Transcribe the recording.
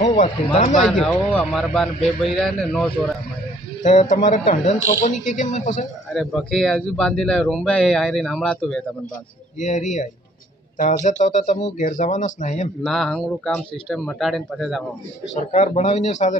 હું વાત કરી? અમાર બાન આવો, અમાર બાન બે બૈરા ને નો સોરા અમારે. તો તમારે ટંડન સોપની કે કેમ પછી? અરે બખી હજુ બાંધેલા રોંબા એ આયરીને હમણાં તો વે તમને બાંધશે. એ હરી આઈ તો આજે તો તમે ઘેર જવાના જ નહીં એમ? ના, હંગડું કામ સિસ્ટમ મટાડીને પછી જવાનું. સરકાર બનાવીને સાજે.